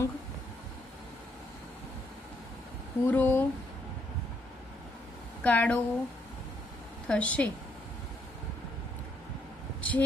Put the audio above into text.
ભૂરો કાળો થશે. જે.